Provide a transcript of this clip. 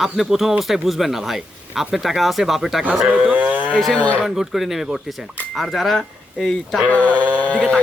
আপনি প্রথম অবস্থায় বুঝবেন না ভাই, আপনার টাকা আছে, বাপের টাকা আছে, হয়তো এসে মনে করেন ঘুট করে নেমে পড়তেছেন। আর যারা এই টাকা দিকে।